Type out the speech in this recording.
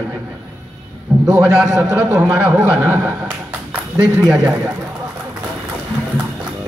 2017 तो हमारा होगा ना, देख लिया जाएगा।